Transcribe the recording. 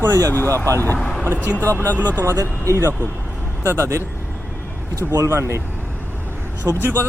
করে যাবি বা পারলে, মানে চিন্তা ভাবনাগুলো তোমাদের এই রকম, তা তাদের কিছু বলবার নেই। সবজির কথা।